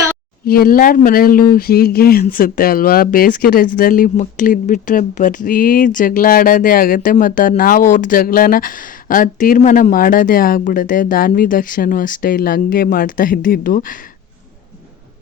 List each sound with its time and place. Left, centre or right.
0.4 s speech: left